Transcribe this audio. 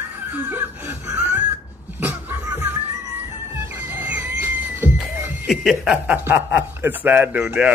Yeah, sad though now.